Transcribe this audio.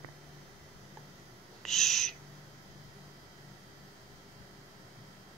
Shh.